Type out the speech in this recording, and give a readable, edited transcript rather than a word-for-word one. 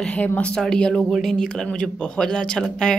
है mustard yellow golden, ये colour मुझे बहुत ज़्यादा अच्छा लगता है।